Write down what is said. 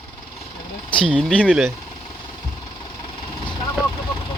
ചീന്തിന്നില്ലേ?